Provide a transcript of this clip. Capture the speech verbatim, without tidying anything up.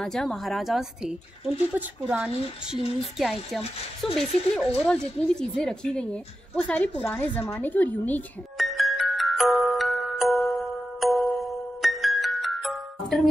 राजा महाराजाज थे उनकी कुछ पुरानी चीनीज़ के item. So basically overall जितनी भी चीज़ें रखी गई हैं वो सारी पुराने ज़माने की और यूनिक हैं। आफ्टर।